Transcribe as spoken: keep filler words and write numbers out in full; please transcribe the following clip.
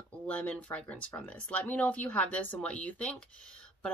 lemon fragrance from this. Let me know if you have this and what you think. But